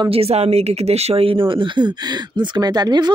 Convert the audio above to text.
Como diz a amiga que deixou aí nos comentários, vivo.